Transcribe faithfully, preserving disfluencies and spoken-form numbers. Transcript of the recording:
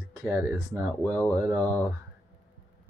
The cat is not well at all.